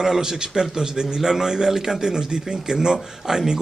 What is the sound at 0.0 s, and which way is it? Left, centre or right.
A man's voice, centre.